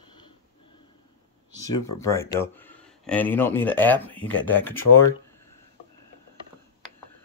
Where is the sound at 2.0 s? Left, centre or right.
Centre.